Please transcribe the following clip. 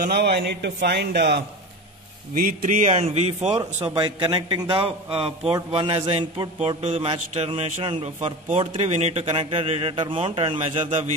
So now I need to find V3 and V4. So by connecting the port 1 as an input, port 2 the match termination, and for port 3 we need to connect the detector mount and measure the V.